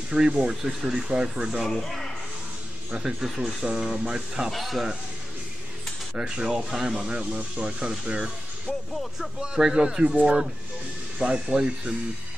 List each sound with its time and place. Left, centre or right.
0.1 s speech: centre
1.7 s speech: centre
3.6 s speech: centre
4.5 s speech: centre
6.1 s speech: centre
9.4 s speech: centre